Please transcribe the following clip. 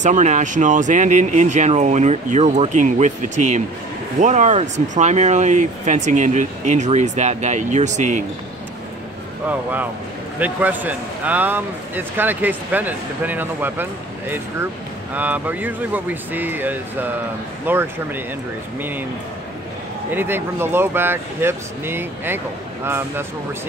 Summernationals and in general when you're working with the team, what are some primarily fencing injuries that you're seeing? Oh, wow. Big question. It's kind of case dependent, depending on the weapon, age group. But usually what we see is lower extremity injuries, meaning anything from the low back, hips, knee, ankle. That's what we're seeing.